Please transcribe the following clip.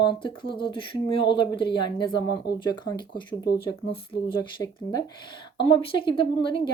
Mantıklı da düşünmüyor olabilir. Yani ne zaman olacak, hangi koşulda olacak, nasıl olacak şeklinde. Ama bir şekilde bunların